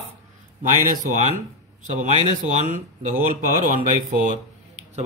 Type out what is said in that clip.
minus 1. So அப்போ minus 1 the whole power 1 by 4. So.